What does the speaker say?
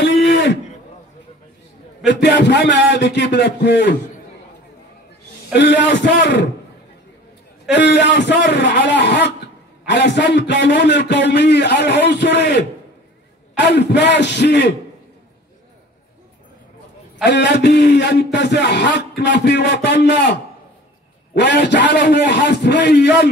ليه؟ بدي افهمها هذه كيف بدها تكون. اللي أصر على حق، على سن قانون القومي العنصري الفاشي الذي ينتزع حقنا في وطننا ويجعله حصريا.